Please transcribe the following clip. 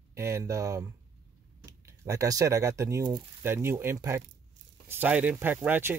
And like I said, I got that new impact side impact ratchet.